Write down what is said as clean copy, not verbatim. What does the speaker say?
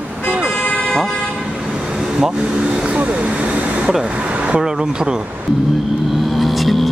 어? 뭐? 그래, 쿠알라룸푸르.